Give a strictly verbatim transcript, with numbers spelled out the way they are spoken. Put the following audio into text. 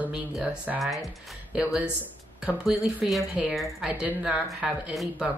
Flamingo side. It was completely free of hair. I did not have any bumps.